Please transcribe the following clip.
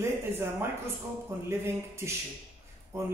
Is a microscope on living tissue, on.